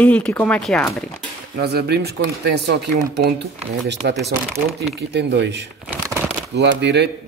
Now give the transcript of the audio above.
Henrique, como é que abre? Nós abrimos quando tem só aqui um ponto, né? Deste lado tem só um ponto e aqui tem dois. Do lado direito.